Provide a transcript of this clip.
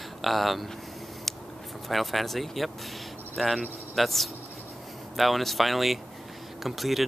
From Final Fantasy, yep. Then that one is finally completed.